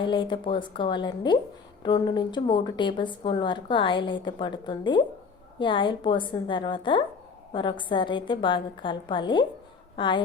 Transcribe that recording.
Oil అయితే పోసుకోవాలండి. 2 నుంచి 3 table స్పూన్ల వరకు ఆయిల్ అయితే పడుతుంది. ఈ ఆయిల్ పోసిన తర్వాత మరొకసారి అయితే బాగా కలపాలి. ఆయిల్.